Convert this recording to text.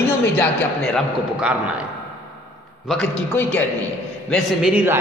में जाके अपने रब को पुकारना है। वक्त की कोई कैद नहीं है। वैसे मेरी राय।